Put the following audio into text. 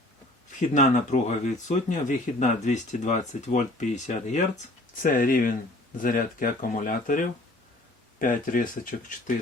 Вхідна напруга відсутня, вихідна 220 вольт 50 Гц. Це рівень зарядки акумуляторів. 5 рисочок 4.